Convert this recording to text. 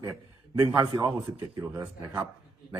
11 1467กิโลเฮิรตซ์นะครับใน